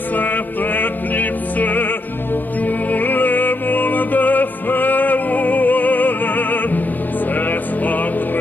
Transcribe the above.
Cette éclipse, tout le monde fait.